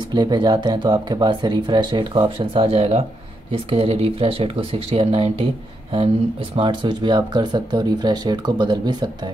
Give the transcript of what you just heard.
Display पे जाते हैं तो आपके पास रिफ्रेश रेट का ऑप्शन आ जाएगा, जिसके जरिए रिफ्रेश रेट को 60 and 90 and smart switch भी आप कर सकते हो, रिफ्रेश रेट को बदल भी सकते हैं।